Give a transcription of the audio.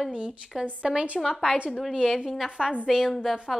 Políticas. Também tinha uma parte do Lievin na fazenda, falando